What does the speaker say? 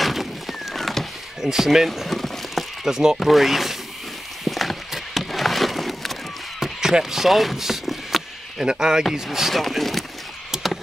And cement does not breathe. Traps salts and it argues with stone.